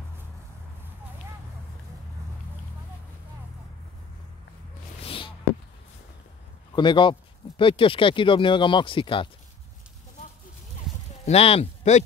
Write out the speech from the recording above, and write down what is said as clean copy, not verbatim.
Akkor még a pöttyös kell kidobni, meg a maxikát. Nem, pötty.